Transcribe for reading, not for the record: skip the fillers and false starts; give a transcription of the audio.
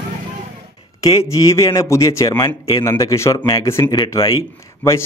K ജീവയാണ് പുതിയ chairman. A Nandakishore magazine എഡിറ്ററായി. Vice.